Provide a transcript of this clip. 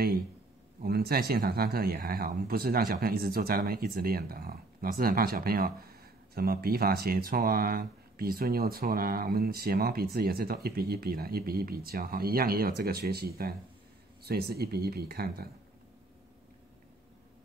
以我们在现场上课也还好，我们不是让小朋友一直坐在那边一直练的哈。老师很怕小朋友什么笔法写错啊，笔顺又错啦。我们写毛笔字也是都一笔一笔来，一笔一笔教哈，一样也有这个学习单，所以是一笔一笔看的。